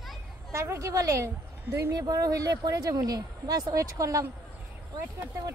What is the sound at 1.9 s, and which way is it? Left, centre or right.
Speech, right.